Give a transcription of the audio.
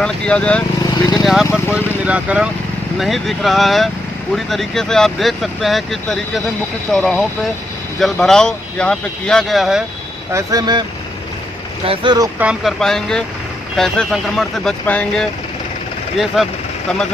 किया जाए, लेकिन यहाँ पर कोई भी निराकरण नहीं दिख रहा है। पूरी तरीके से आप देख सकते हैं किस तरीके से मुख्य चौराहों पे जलभराव यहाँ पे किया गया है। ऐसे में कैसे रोकथाम कर पाएंगे, कैसे संक्रमण से बच पाएंगे, ये सब समझ।